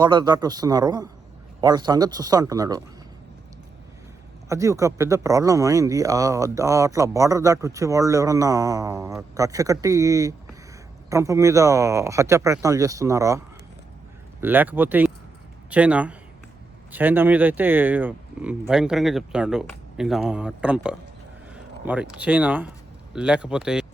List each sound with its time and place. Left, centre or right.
0.0 s speech: centre
4.4 s speech: centre
14.4 s speech: centre